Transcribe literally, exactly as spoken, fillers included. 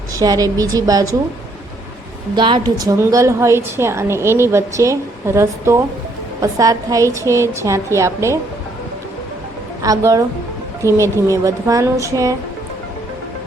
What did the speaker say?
જ્યારે બીજી બાજુ ગાઢ જંગલ હોય છે અને એની વચ્ચે રસ્તો પસાર થાય છે, જ્યાંથી આપણે આગળ ધીમે ધીમે વધવાનું છે.